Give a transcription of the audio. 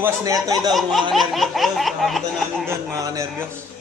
Was netoy daw mga kanerbyos. Ayun, nakabutan namin doon mga kanerbyos.